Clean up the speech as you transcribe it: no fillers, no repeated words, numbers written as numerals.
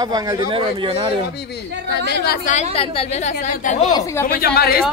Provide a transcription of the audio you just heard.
El dinero del millonario. Tal vez lo asaltan, tal vez lo asaltan. Oh, ¿cómo llamar esto?